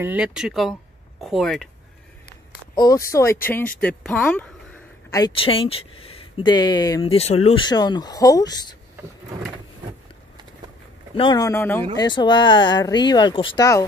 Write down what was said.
Electrical cord. Also, I changed the pump. I changed the dissolution hose. No, no, no, no. Eso va arriba, al costado.